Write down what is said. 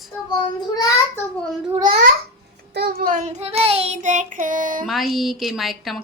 তো বন্ধুরা, এই দেখো। মাইক, এই মাইকটা আমাকে।